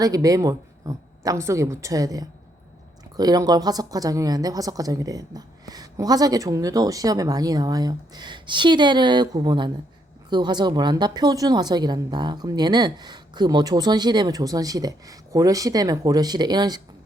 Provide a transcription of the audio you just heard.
빠르게 매몰, 땅속에 묻혀야 돼요. 이런 걸 화석화 작용이라는데 화석화 작용이 된다. 그럼 화석의 종류도 시험에 많이 나와요. 시대를 구분하는 그 화석을 뭐란다? 표준 화석이란다. 그럼 얘는 그 뭐 조선시대면 조선시대, 고려시대면 고려시대 이런.